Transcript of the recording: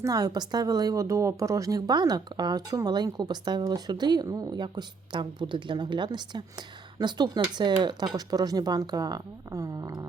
Знаю, поставила його до порожніх банок, а цю маленьку поставила сюди. Ну, якось так буде для наглядності. Наступна — це також порожня банка.